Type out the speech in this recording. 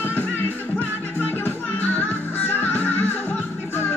Alright to cry before you walk. It's alright to walk before.